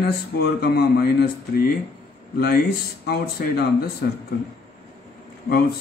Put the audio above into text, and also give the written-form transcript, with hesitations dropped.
-4 comma -3 lies outside of the circle.